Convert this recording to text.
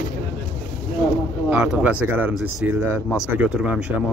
Artıq vəsiqələrimizi istəyirlər. Maska götürməmişəm.